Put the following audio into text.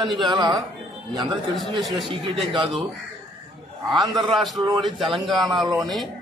ఈవేళ మీ అందరికీ తెలిసిన విషయం, సీక్రెట్ ఏం కాదు. ఆంధ్ర రాష్ట్రంలోని తెలంగాణలోని.